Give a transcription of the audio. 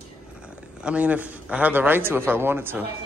I mean, if I had the right to, if I wanted to.